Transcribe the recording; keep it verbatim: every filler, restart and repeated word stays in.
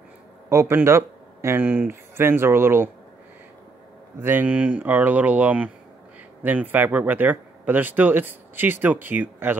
Opened up, and fins are a little thin, are a little um thin fabric right there. But they're still, it's she's still cute as.